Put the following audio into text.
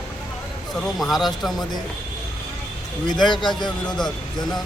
सर्व महाराष्ट्रामध्ये विधेयकाच्या विरोधात जन.